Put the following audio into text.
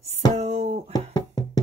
So.